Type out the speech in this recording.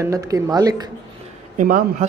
जन्नत के मालिक इमाम।